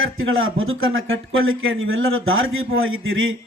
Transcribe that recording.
ವಿದ್ಯಾರ್ಥಿಗಳ ಬದುಕನ್ನು ಕಟ್ಕೊಳ್ಳಿಕ್ಕೆ ನೀವೆಲ್ಲರೂ ದಾರಿದೀಪವಾಗಿದ್ದೀರಿ.